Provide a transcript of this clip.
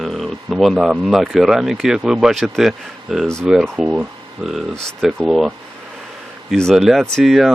Вона на кераміки, як ви бачите, зверху стекло ізоляція.